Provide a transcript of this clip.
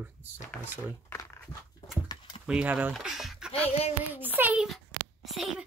It's kind of silly. What do you have, Ellie? Hey, wait, wait, wait. Save. Save.